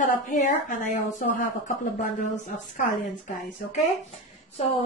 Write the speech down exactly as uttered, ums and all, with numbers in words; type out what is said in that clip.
Up here, and I also have a couple of bundles of scallions, guys. Okay, so.